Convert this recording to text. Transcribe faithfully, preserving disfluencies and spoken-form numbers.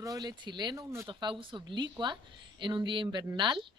Roble chileno, un Nothofagus obliqua, en un día invernal.